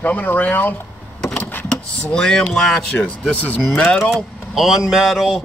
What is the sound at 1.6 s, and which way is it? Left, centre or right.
Speech, centre.